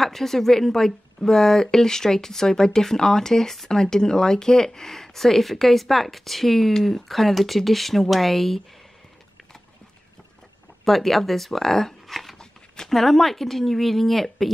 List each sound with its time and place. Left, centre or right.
0.0 s speech: centre
10.9 s speech: centre